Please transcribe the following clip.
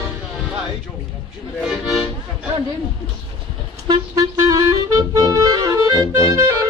Vai.